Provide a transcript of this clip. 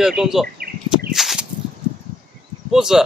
的动作，步子。